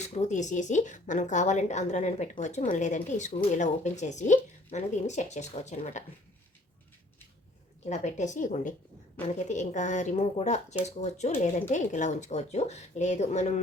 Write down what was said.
Screw తీసేసి మనం కావాలంటే అందులోనైనా పెట్టుకోవచ్చు, మనం లేదంటే ఈ స్క్రూ ఇలా ఓపెన్ చేసి మనం దీన్ని సెట్ చేసుకోవచ్చు అనమాట. ఇలా పెట్టేసి ఇగోండి మనకైతే ఇంకా రిమూవ్ కూడా చేసుకోవచ్చు, లేదంటే ఇంక ఇలా ఉంచుకోవచ్చు. లేదు మనం.